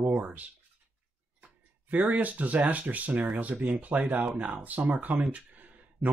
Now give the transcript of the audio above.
Wars. Various disaster scenarios are being played out now. Some are coming no